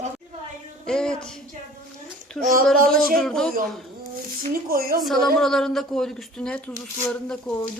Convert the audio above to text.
Evet. Turşuları Vallahi şey doldurduk. koyuyorum. Sini koyuyorum böyle. Salamuralarını da koyduk üstüne. Tuzlu sularını da koyduk.